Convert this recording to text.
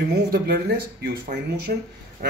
Remove the blurriness, use fine motion.